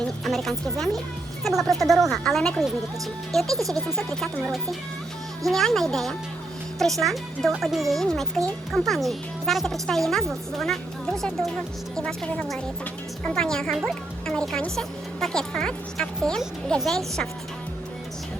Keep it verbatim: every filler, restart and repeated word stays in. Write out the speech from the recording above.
Американські землі. Це була просто дорога, але не круїзний відпочинок. І у тисяча вісімсот тридцятому році геніальна ідея прийшла до однієї німецької компанії. Зараз я прочитаю її назву, бо вона дуже довго і важко виговорюється. Компанія Гамбург, Американіше, Пакетфарт, Акціен, Гезельшафт.